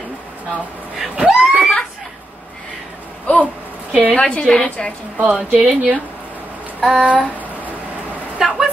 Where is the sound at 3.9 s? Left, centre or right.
Right.